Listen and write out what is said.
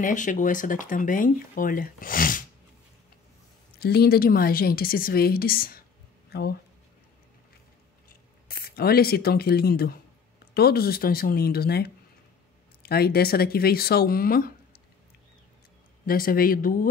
Né? Chegou essa daqui também, olha. Linda demais, gente, esses verdes, ó. Olha esse tom que lindo. Todos os tons são lindos, né? Aí dessa daqui veio só uma. Dessa veio duas.